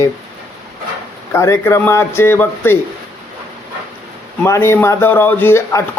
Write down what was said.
कार्यक्रमाचे वक्ते मानी माधवरावजी.